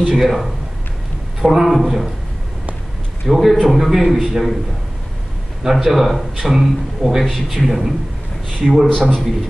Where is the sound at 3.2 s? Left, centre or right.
Centre.